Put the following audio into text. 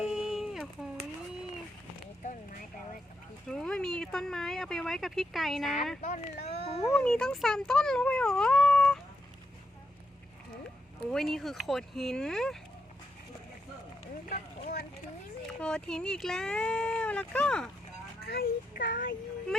โอ้โห มีต้นไม้ไปไว้กับพี่ โอ้ยมีต้นไม้เอาไปไว้กับพี่ไก่นะ สามต้นเลย โอ้มีตั้งสามต้นเลยเหรอโอ้ยนี่คือโขดหิน ก็โคนหิน โขดหินอีกแล้ว แล้วก็ ไข่ไก่ ไม